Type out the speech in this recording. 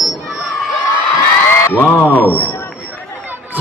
Wow.